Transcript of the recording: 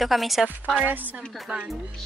Dito kami sa Forest Savan.